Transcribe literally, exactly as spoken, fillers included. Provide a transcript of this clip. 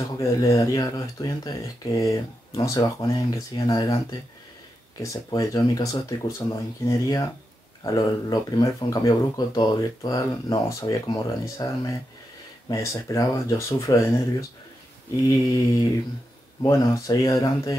Consejo que le daría a los estudiantes es que no se bajoneen, que sigan adelante, que se puede. Yo en mi caso estoy cursando ingeniería. A lo, lo primero fue un cambio brusco, todo virtual, no sabía cómo organizarme, me desesperaba, yo sufro de nervios y bueno, seguí adelante.